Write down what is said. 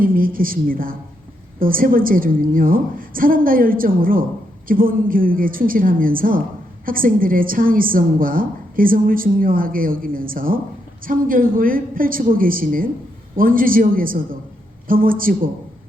님이 계십니다. 또 세 번째로는요, 사랑과 열정으로 기본 교육에 충실하면서 학생들의 창의성과 개성을 중요하게 여기면서 참교육을 펼치고 계시는 원주 지역에서도 더 멋지고